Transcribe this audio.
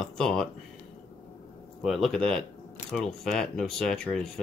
I thought. But look at that. Total fat, no saturated fat.